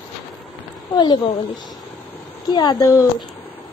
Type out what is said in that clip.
ওলে বাবালি, কি আদর।